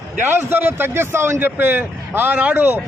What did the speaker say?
Gas ధరలు తగ్గిస్తామని చెప్పి ఆనాడు.